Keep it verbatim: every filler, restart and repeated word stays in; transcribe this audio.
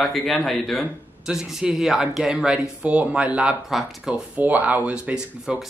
Back again, how you doing? So as you can see here, I'm getting ready for my lab practical, four hours, basically focusing.